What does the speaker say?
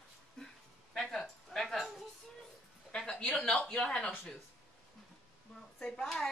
Back up. Back up. Back up. You don't know. You don't have no shoes. Well, say bye.